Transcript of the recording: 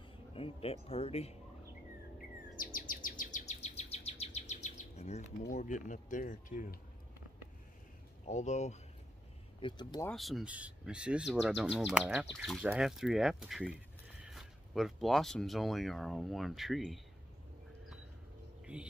Ain't that pretty? And there's more getting up there too. Although, if the blossoms, you see, this is what I don't know about apple trees. I have 3 apple trees, but if blossoms only are on one tree, do you